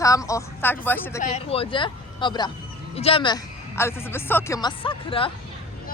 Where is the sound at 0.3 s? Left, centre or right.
Centre.